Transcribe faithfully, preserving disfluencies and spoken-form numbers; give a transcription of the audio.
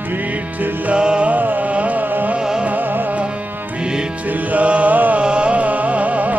મીઠલા મીઠલા.